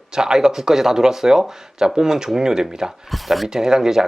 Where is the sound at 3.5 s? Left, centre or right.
Centre.